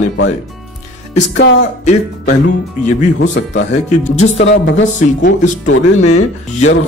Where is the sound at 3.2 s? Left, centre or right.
Left.